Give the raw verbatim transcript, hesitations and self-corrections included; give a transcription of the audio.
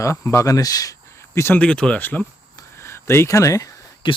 বাগানের পিছন দিকে চলে আসলাম। তো এইখানে কিছু।